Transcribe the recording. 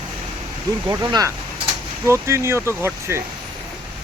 দুর্ঘটনা প্রতিনিয়ত ঘটছে।